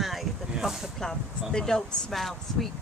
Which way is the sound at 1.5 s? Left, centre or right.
Centre.